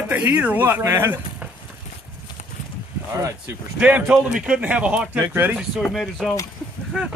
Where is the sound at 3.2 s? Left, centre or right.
Right.